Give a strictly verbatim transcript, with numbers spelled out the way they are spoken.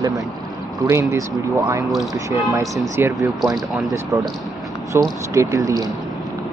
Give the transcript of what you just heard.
Element. Today in this video I am going to share my sincere viewpoint on this product. So stay till the end.